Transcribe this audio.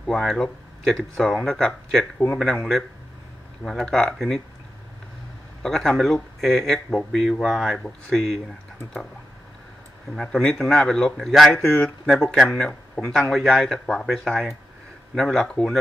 Y ลบ72เท่ากับ7คูณเข้าไปในวงเล็บ ใช่ไหมแล้วก็ทีนี้ เราก็ทำเป็นรูป ax บวก by บวก c นะทำต่อ เห็นไหมตัวนี้ตรงหน้าเป็นลบเนี่ยย้ายคือในโปรแกรมเนี่ยผมตั้งไว้ย้ายจากขวาไปซ้าย นั้นเวลาคูณ